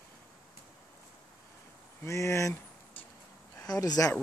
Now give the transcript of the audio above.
Man, how does that